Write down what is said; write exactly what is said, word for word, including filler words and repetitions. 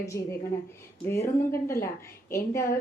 ചെയ്തേക്കണേ. വേറൊന്നും കണ്ടല്ല, എന്റെ.